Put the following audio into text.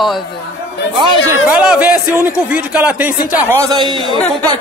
Rosa. Ó, gente, vai lá ver esse único vídeo que ela tem, Cíntia Rosa, e compartilha.